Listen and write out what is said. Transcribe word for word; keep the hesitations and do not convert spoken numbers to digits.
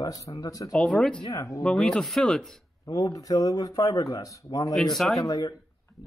And that's it. Over it? Yeah. We'll But we need to fill it. We'll fill it with fiberglass. One layer, Inside? Second layer.